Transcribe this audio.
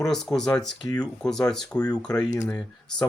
Образ козацької України.